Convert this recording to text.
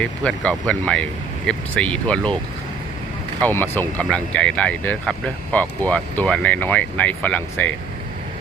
เพื่อนเก่าเพื่อนใหม่ FC ทั่วโลก เข้ามาส่งกำลังใจได้เด้อครับเด้อพ่อครัวตัวน้อยๆในฝรั่งเศส